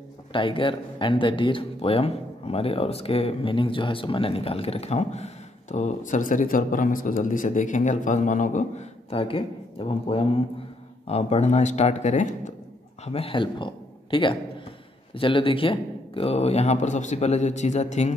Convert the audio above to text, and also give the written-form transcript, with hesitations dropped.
Tiger and the deer poem हमारी, और उसके मीनिंग जो है सो मैंने निकाल के रखा हूँ। तो सरसरी तौर पर हम इसको जल्दी से देखेंगे अल्फाज मानों को, ताकि जब हम पोएम पढ़ना स्टार्ट करें तो हमें हेल्प हो। ठीक है, तो चलो देखिए, तो यहाँ पर सबसे पहले जो चीज़ है थिंग।